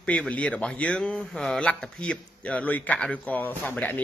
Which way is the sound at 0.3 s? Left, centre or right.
Centre.